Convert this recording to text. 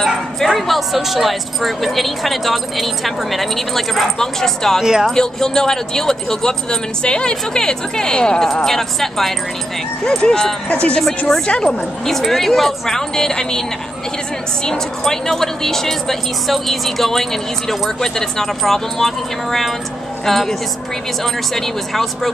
Very well socialized with any kind of dog with any temperament. I mean, even like a rambunctious dog, he'll know how to deal with it. He'll go up to them and say, "Hey, it's okay, it's okay." He doesn't get upset by it or anything. Yeah, because he's a mature gentleman. He's very well rounded. I mean, he doesn't seem to quite know what a leash is, but he's so easygoing and easy to work with that it's not a problem walking him around. His previous owner said he was housebroken.